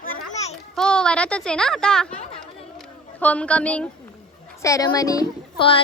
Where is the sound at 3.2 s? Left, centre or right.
Centre.